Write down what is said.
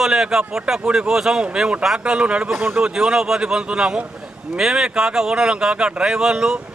లేక పొట్టకూడి కోసం మేము ట్రాక్టర్లు నడుపుకుంటూ జీవనోపాధి పొందుతున్నాము. మేమే కాక ఓనర్లం కాక డ్రైవర్లు,